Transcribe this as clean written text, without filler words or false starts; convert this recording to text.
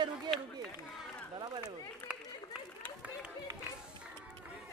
रुकिए रुकिए, बराबर है वो।